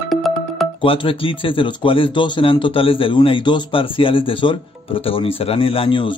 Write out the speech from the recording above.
Cuatro eclipses, de los cuales dos serán totales de luna y dos parciales de sol, protagonizarán el año